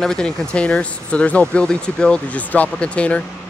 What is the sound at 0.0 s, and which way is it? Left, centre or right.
Speech, centre.